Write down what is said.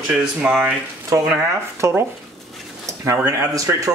Which is my 12.5 total. Now we're gonna add the straight